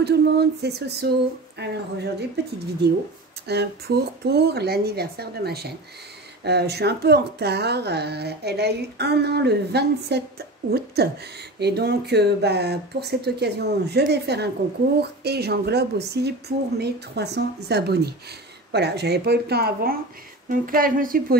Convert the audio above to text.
Tout le monde, c'est Soso. Alors aujourd'hui, petite vidéo pour l'anniversaire de ma chaîne. Je suis un peu en retard. Elle a eu un an le 27 août. Et donc, pour cette occasion, je vais faire un concours et j'englobe aussi pour mes 300 abonnés. Voilà, j'avais pas eu le temps avant. Donc là, je me suis posée.